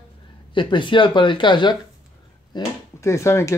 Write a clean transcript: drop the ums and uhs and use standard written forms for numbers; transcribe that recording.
Especial para el kayak. Ustedes saben que